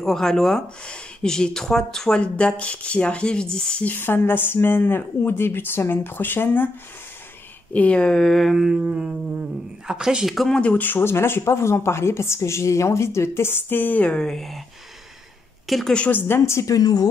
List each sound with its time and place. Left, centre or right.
0.0 s speech: centre; by 6.7 s left
7.7 s speech: centre
10.6 s speech: left
14.1 s speech: centre
15.6 s a sound: centre
16.1 s speech: left
16.7 s speech: left